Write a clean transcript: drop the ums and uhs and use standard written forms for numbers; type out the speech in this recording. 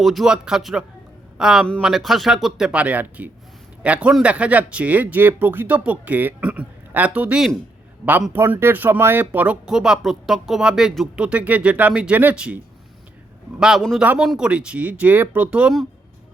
অজুহাত খসড়া মানে খসড়া করতে পারে আর কি। এখন দেখা যাচ্ছে যে প্রকৃতপক্ষে এতদিন বামফ্রন্টের সময়ে পরোক্ষ বা প্রত্যক্ষভাবে যুক্ত থেকে যেটা আমি জেনেছি বা অনুধাবন করেছি যে প্রথম